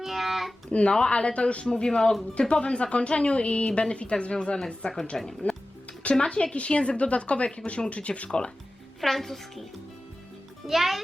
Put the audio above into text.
No, ale to już mówimy o typowym zakończeniu i benefitach związanych z zakończeniem. No. Czy macie jakiś język dodatkowy, jakiego się uczycie w szkole? Francuski. Ja.